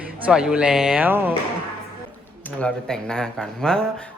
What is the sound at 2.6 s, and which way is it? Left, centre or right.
Speech, centre.